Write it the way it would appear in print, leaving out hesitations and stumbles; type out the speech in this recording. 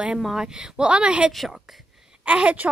Am I? Well, I'm a hedgehog. A hedgehog.